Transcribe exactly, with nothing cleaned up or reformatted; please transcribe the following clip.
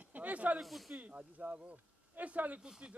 اس والی کتی۔ حاجی صاحب۔ اس والی کتی۔